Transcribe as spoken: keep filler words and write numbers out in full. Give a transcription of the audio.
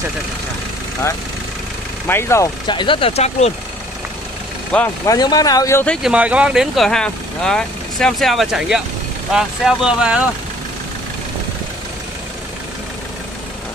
Đấy. Máy dầu chạy rất là chắc luôn. Vâng, và những bác nào yêu thích thì mời các bác đến cửa hàng. Đấy, xem xe và trải nghiệm. Và xe vừa về thôi.